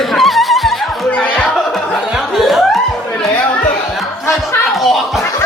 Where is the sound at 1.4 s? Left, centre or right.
Centre.